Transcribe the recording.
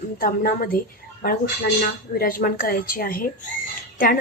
तामणामध्ये बाळकृष्णांना विराजमान करायचे आहे.